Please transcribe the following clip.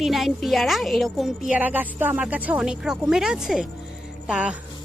9 পেয়ারা, এরকম পেয়ারা গাছ তো আমার কাছে অনেক রকমের আছে। তা